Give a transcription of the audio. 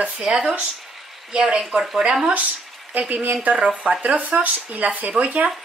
Troceados, y ahora incorporamos el pimiento rojo a trozos y la cebolla.